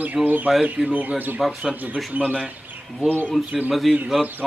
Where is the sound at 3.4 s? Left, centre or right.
Centre.